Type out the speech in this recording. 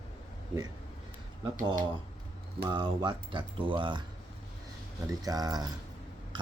เนี่ย แล้วพอ มาวัดจากตัว นาฬิกา